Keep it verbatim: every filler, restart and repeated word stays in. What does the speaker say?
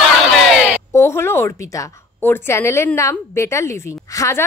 ও হলো অর্পিতা, ওর চ্যানেলের নাম বেটার লিভিং। হাজার।